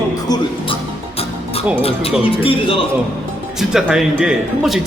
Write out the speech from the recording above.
그거를 그러니까 이게 느껴야 되잖아. 진짜 다행인 게 한 번씩.